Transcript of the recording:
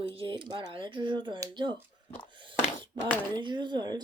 이제 말 안 해주셔도 알죠? 말 안 해주셔도 알죠?